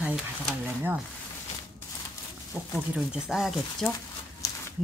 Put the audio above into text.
사이 가져가려면 뽁뽁이로 이제 싸야겠죠?